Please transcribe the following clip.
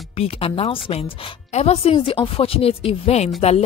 big announcement. Ever since the unfortunate event that led